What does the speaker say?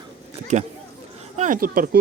Таке. А, і тут паркують.